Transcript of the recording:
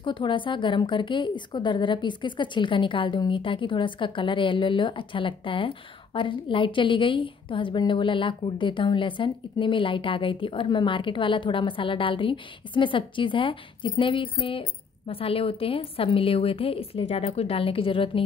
इसको थोड़ा सा गर्म करके इसको दरदरा पीस के इसका छिलका निकाल दूंगी ताकि थोड़ा इसका colour yellow yellow अच्छा लगता है। और लाइट चली गई तो हस्बैंड ने बोला ला कूट देता हूँ लहसुन, इतने में लाइट आ गई थी। और मैं मार्केट वाला थोड़ा मसाला डाल रही हूँ, इसमें सब चीज़ है, जितने भी इसमें मसाले होते हैं सब मिले हुए थे, इसलिए ज़्यादा कुछ डालने की ज़रूरत नहीं।